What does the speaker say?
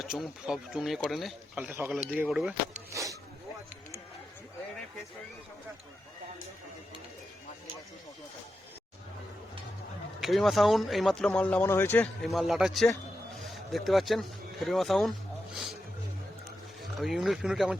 চুং সব চুঙিয়ে করে নে, কালকে সকালের দিকে করবে। খেপিমা সাউন্ড এইমাত্র মাল নামানো হয়েছে, এই মাল লাটাচ্ছে, দেখতে পাচ্ছেন খেপিমা সাউন্ড। ওই ইউনিট ফিউনিট এখন।